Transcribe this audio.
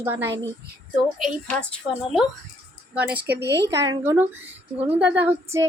বানায়নি, তো এই ফার্স্ট বানালো গণেশকে দিয়েই, কারণ গনু দাদা হচ্ছে।